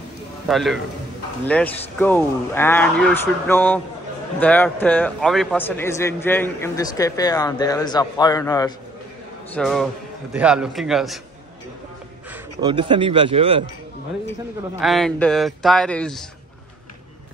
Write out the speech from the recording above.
Hello, let's go. And you should know that every person is enjoying in this cafe and there is a foreigner, so they are looking us. Oh, ڏسن ئي پيا چيو. And tire is.